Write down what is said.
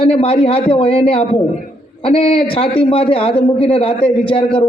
અને મારી હાથે હોય એને આપું અને છાતી માથે હાથ મૂકીને રાતે વિચાર કરું.